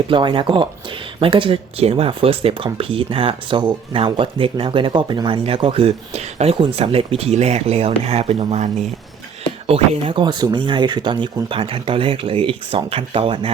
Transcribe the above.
รียบร้อยนะก็ มันก็จะเขียนว่า first step complete นะฮะ so now what next นะก็เป็นประมาณนี้นะก็คือตอนนี้คุณสำเร็จวิธีแรกแล้วนะฮะเป็นประมาณนี้ โอเคนะก็สรุปง่ายๆก็คือตอนนี้คุณผ่านขั้นตอนแรกเลยอีก 2 ขั้นตอนนะ